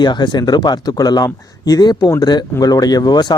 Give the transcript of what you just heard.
சென்று பார்த்து கொள்ளலாம். இதே போன்று உங்களுடைய விவசாய